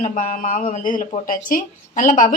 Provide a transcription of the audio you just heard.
மாவை வந்து இதில் போட்டாச்சு. நல்லா பபுள்.